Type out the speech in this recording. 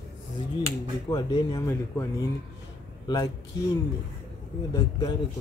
Sijui ilikuwa deni ama ilikuwa nini, lakini huyo daktari.